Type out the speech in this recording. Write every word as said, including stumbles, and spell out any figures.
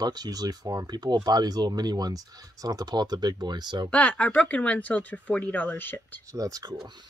Bucks usually for them. People will buy these little mini ones, so I don't have to pull out the big boy. So, but our broken one sold for forty dollars shipped. So that's cool.